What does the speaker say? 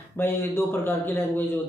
भाई दो प्रकार की लैंग्वेज होती।